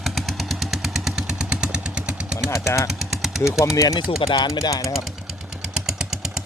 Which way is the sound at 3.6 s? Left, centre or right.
Left.